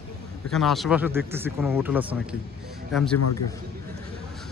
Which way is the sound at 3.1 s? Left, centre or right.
Left.